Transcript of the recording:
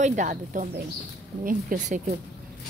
Cuidado também, mesmo que eu sei que eu.